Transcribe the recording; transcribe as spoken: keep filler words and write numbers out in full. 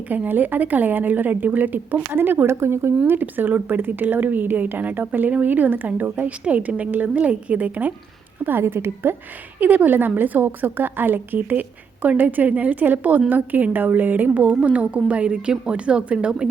കഴിഞ്ഞാൽ അത് കളയാനുള്ള ഒരു അടിപൊളി ടിപ്പും അതിന്റെ കൂടെ കുഞ്ഞു കുഞ്ഞു ടിപ്സുകൾ ഉൾപ്പെടുത്തിയിട്ടുള്ള ഒരു വീഡിയോ ആയിട്ടാണ് കേട്ടോ. അപ്പോൾ എല്ലാവരും വീഡിയോ ഒന്ന് കണ്ടു നോക്കുക, ഇഷ്ടമായിട്ടുണ്ടെങ്കിൽ ഒന്ന് ലൈക്ക് ചെയ്തേക്കണേ. അപ്പോൾ ആദ്യത്തെ ടിപ്പ്, ഇതേപോലെ നമ്മൾ സോക്സൊക്കെ അലക്കിയിട്ട് കൊണ്ടുവച്ച് കഴിഞ്ഞാൽ ചിലപ്പോൾ ഒന്നൊക്കെ ഉണ്ടാവുള്ളൂ. എവിടെയും പോകുമ്പോൾ നോക്കുമ്പോഴായിരിക്കും ഒരു സോക്സ് ഉണ്ടാവും. പിന്നെ.